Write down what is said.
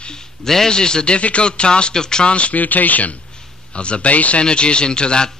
Theirs is the difficult task of transmutation of the base energies into that